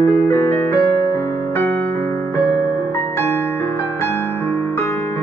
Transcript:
(no speech)